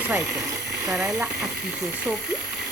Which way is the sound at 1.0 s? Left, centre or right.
Right.